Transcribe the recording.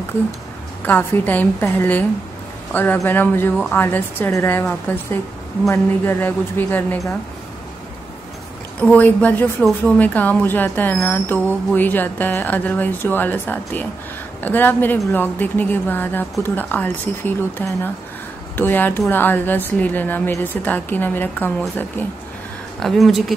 काफ़ी टाइम पहले, और अब है ना मुझे वो आलस चढ़ रहा है वापस से, मन नहीं कर रहा है कुछ भी करने का। वो एक बार जो फ्लो फ्लो में काम हो जाता है ना तो वो हो ही जाता है, अदरवाइज़ जो आलस आती है। अगर आप मेरे व्लॉग देखने के बाद आपको थोड़ा आलसी फील होता है ना तो यार थोड़ा आलस ले लेना मेरे से, ताकि ना मेरा कम हो सके। अभी मुझे।